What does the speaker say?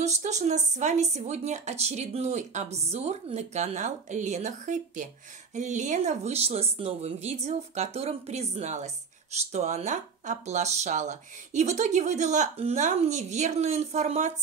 Ну что ж, у нас с вами сегодня очередной обзор на канал Лена Хэппи. Лена вышла с новым видео, в котором призналась, что она оплошала. И в итоге выдала нам неверную информацию.